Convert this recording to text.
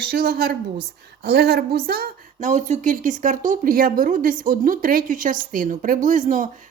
Шила гарбуз. Але гарбуза на оцю кількість картоплі я беру десь 1/3 частину, приблизно.